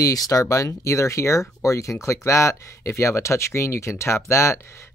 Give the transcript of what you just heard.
The start button either here, or you can click that. If you have a touchscreen, you can tap that.